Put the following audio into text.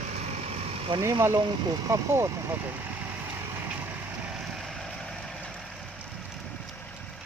วันนี้มาลงปลูกข้าวโพดนะครับผม